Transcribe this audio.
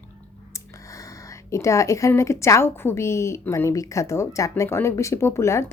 এটা এখানে নাকি চাও খুবই মানে বিখ্যাত, চাট নাকি অনেক বেশি পপুলার।